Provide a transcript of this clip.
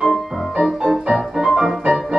(no speech)